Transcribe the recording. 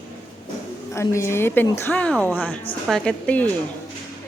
อันนี้เป็นข้าวค่ะ สปาเกตตี้